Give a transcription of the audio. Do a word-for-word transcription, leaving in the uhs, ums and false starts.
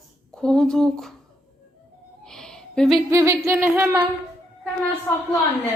Kovduk. Bebek bebeklerini hemen hemen sakla anne.